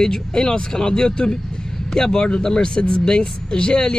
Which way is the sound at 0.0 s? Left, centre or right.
Centre.